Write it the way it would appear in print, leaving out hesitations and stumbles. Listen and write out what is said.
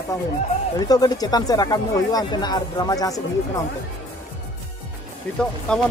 ᱧᱟᱯᱟᱢ ᱦᱩᱭᱱᱟ᱾ ᱛᱚ ᱱᱤᱛᱚᱜ ᱠᱟᱹᱴᱤᱡ ᱪᱮᱛᱟᱱ ᱥᱮᱫ ᱨᱟᱠᱟᱵ ᱧᱚᱜ ᱦᱩᱭᱩᱜᱼᱟ, ᱚᱱᱛᱮ ᱱᱟᱜ ᱟᱨ ᱰᱨᱟᱢᱟ ᱡᱟᱦᱟᱸ ᱥᱮᱫ ᱦᱩᱭᱩᱜ ᱠᱟᱱᱟ ᱚᱱᱛᱮ᱾ ᱱᱤᱛᱚᱜ ᱛᱟᱵᱚᱱ᱾